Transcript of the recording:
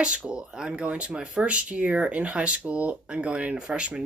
High school. I'm going to my first year in high school. I'm going into freshman